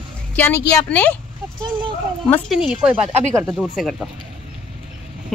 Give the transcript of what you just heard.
क्या नहीं किया आपने? मस्ती नहीं की, कोई बात, अभी कर दो, दूर से कर दो।